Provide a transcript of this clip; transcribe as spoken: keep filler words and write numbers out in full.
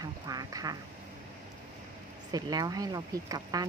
ทางขวาค่ะ เสร็จแล้วให้เราพลิกกลับด้าน